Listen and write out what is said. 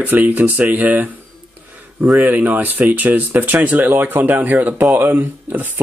Hopefully you can see here. Really nice features. They've changed the little icon down here at the bottom, the